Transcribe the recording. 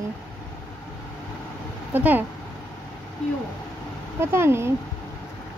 पता है? क्यों? पता नहीं।